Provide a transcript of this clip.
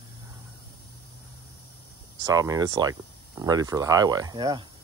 So, I mean, it's like ready for the highway. Yeah.